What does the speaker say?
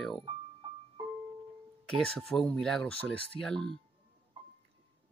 Que ese fue un milagro celestial.